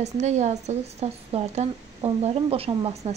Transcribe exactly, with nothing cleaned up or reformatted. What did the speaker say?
Yazdığı statuslardan onların boşanmasına.